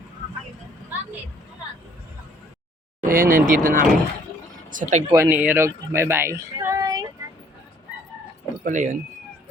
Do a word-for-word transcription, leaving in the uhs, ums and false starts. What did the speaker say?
Bakit? Ayan, nandito na kami sa tagpuan ni Irog. Bye-bye. Bye! Ano pala yun?